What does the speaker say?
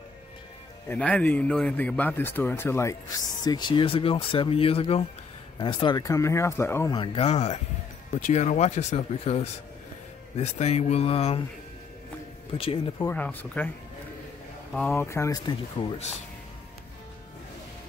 And I didn't even know anything about this store until like 6 years ago, 7 years ago. And I started coming here. I was like, oh my God. But you got to watch yourself because this thing will put you in the poorhouse, okay? All kind of extension cords.